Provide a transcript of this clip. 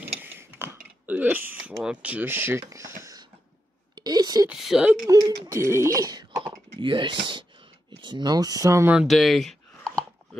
This what is it? Is it summer day? Yes, it's no summer day.